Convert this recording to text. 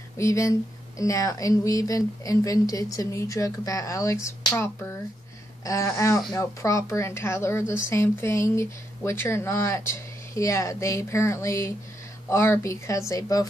We even invented some new joke about Alex Proyas. I don't know, Proper and Tyler are the same thing, which are not. Yeah, they apparently are because they both